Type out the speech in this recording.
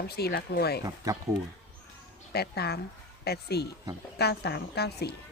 34หลักหน่วย ครับจับคู่ 83 84 ครับ 93 94